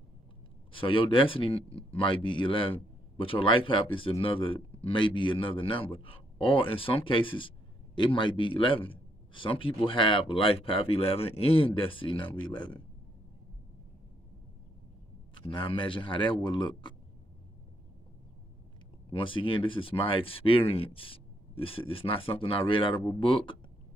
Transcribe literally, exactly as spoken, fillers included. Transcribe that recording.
So your destiny might be eleven, but your life path is another, maybe another number. Or in some cases, it might be eleven. Some people have life path eleven and destiny number eleven. Now imagine how that would look. Once again, this is my experience. This is not something I read out of a book.